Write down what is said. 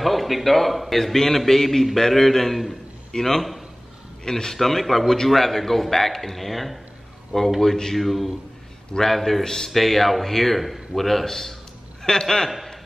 Hope, big dog. Is being a baby better than, you know, in the stomach? Like, would you rather go back in there or would you rather stay out here with us?